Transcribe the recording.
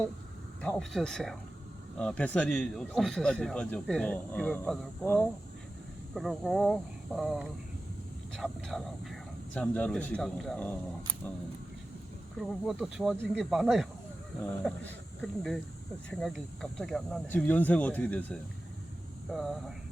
다 없어졌어요. 아, 뱃살이 없었어요. 빠졌고. 예, 이거 빠졌고, 그리고 잠 잘 오고요. 잠 잘 오시고. 예, 잠 잘 그리고 뭐 또 좋아진 게 많아요. 그런데 생각이 갑자기 안 나네. 지금 연세가 어떻게 되세요?